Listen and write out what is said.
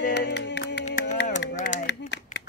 All right.